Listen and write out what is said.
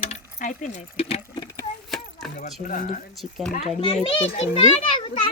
అయిపోయింది, అయిపోయింది. చూడండి, చికెన్ రెడీ అయిపోతుంది.